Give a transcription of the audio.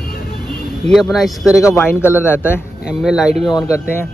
ये अपना इस तरह का वाइन कलर रहता है, एम में लाइट भी ऑन करते हैं।